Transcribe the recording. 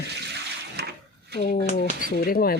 โอ้ สู้เด็กน้อย